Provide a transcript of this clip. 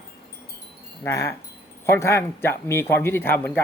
นะฮะค่อนข้างจะมีความยุติธรรมเหมือนกัน